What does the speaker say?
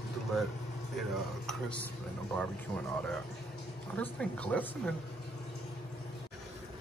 To let it crisp and the barbecue and all that. Oh, this thing glistening.